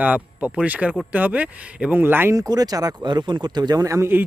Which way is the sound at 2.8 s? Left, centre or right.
Right.